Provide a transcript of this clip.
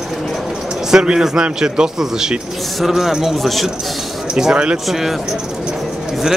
Сърбина знаем, че е доста защит. Сърбина е много защит. Израелеца?